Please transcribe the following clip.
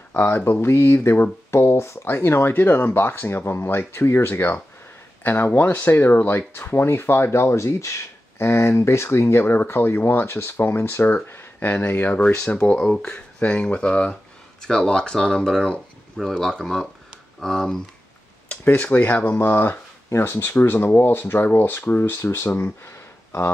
I believe they were both, I did an unboxing of them like 2 years ago, and I want to say they were like $25 each, and basically you can get whatever color you want, just foam insert and a very simple oak thing with a, it's got locks on them, but I don't really lock them up. Basically have them, some screws on the wall, some drywall screws through some